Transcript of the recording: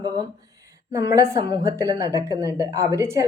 സംഭവം നമ്മളെ സമൂഹത്തിൽ നടക്കുന്നുണ്ട്. അവർ.